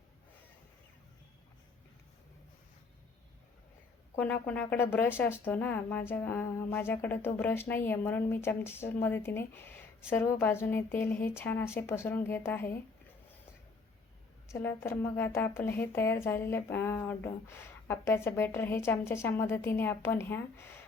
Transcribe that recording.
कोणाकोणाकडं brush असतो ना, माझ्याकडं तो ब्रश नाही आहे, म्हणून मी चमच्याच्या मदतीने सर्व बाजूने तेल हे छान असे पसरून घेत आहे. चला तर मग आता आपलं हे तयार झालेलं आप्याचं बॅटर हे चमच्याच्या मदतीने आपण ह्या.